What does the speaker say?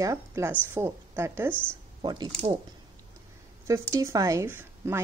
Plus 4, that is 44. 55 minus